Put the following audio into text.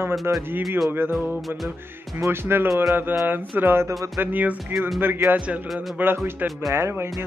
मतलब अजीब ही हो गया था वो, मतलब इमोशनल हो रहा था, हंस रहा था, पता नहीं उसके अंदर क्या चल रहा था, बड़ा खुश था। ज़ुबैर भाई ने।